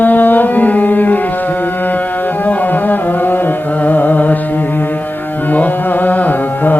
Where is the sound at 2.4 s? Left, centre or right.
Left.